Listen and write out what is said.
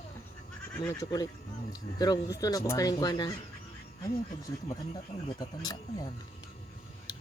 Mga chocolate. Pero gusto na ko kaning kuan na. Ano yung pag ito matanda ka, udah tatanda ka yan.